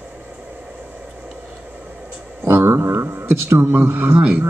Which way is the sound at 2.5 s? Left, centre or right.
Right.